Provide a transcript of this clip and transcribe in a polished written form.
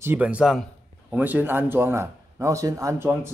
基本上我们先安装了，然后先安装之。